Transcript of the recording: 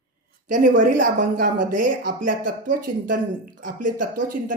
त्यांनी वरील अभंगामध्ये आपले तत्वचिंतन.